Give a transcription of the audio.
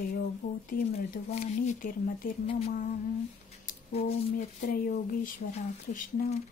భూతి మృదువాణి తిర్మతిర్మమాం. Om యత్ర Yogeeshwara Krishna.